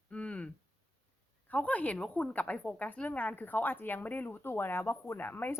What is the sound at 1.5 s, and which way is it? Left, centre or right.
Speech, centre.